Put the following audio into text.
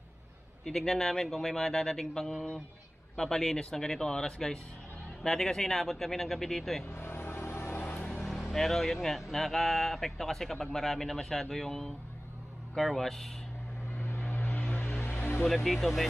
Titignan namin kung may mga dadating pang papalinis ng ganitong oras, guys. Dati kasi inaabot kami ng gabi dito eh. Pero yun nga, nakaka-apekto kasi kapag marami na masyado yung car wash. Tulad dito, medyo